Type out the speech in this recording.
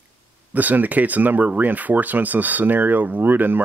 This indicates the number of reinforcements in the scenario. Rudin.